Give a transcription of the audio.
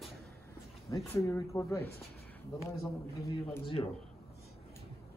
Make sure you record right. Otherwise I'm gonna give you like zero.